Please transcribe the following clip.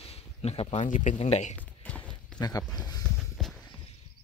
นะครับ ว่ามันสิเป็นจั่งใดนะครับ